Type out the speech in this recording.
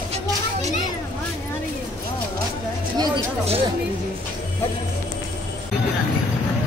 ये।